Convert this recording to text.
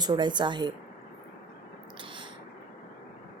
सोडायचं आहे.